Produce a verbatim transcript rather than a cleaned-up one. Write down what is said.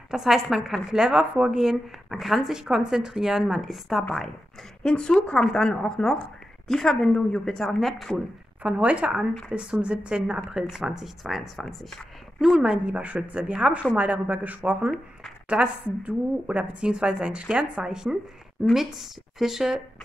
Das heißt, man kann clever vorgehen, man kann sich konzentrieren, man ist dabei. Hinzu kommt dann auch noch die Verbindung Jupiter und Neptun von heute an bis zum siebzehnten April zweitausendzweiundzwanzig. Nun, mein lieber Schütze, wir haben schon mal darüber gesprochen, dass du oder beziehungsweise dein Sternzeichen mit Fische